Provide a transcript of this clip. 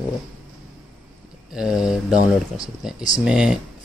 वो डाउनलोड कर सकते हैं। इसमें।